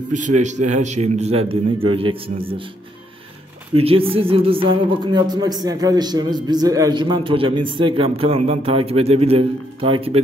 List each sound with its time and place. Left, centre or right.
0.4 s speech: right
3.7 s speech: right